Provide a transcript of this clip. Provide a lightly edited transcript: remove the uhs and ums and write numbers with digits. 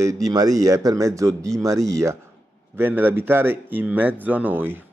Di Maria e per mezzo di Maria. Venne ad abitare in mezzo a noi.